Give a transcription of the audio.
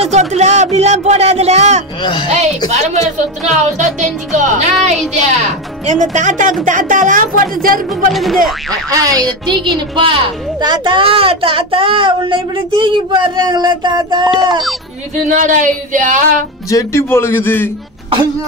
சொத்துல அப்படிலாம் போடாதடா. ஏய், பரம்பரை சொத்துனா அவள் தான் தெரிஞ்சுக்கோ. நான் இது எங்க தாத்தாக்கு தாத்தாலாம் போட்டு செருப்பு பழுகுது. இத தூக்கி நிப்பா. தாத்தா தாத்தா உன்னை இப்படி தூக்கி போடுறாங்களே தாத்தா. இது என்னடா இது? ஜெட்டி பொழுகுது.